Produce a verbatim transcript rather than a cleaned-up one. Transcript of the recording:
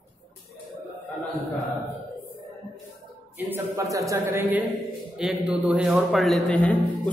अलंकार, इन सब पर चर्चा करेंगे। एक दो दोहे और पढ़ लेते हैं।